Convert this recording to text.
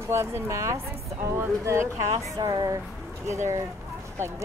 Gloves and masks. All of the cast are either like.